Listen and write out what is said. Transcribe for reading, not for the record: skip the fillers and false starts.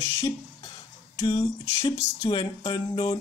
Ships to an Unknown.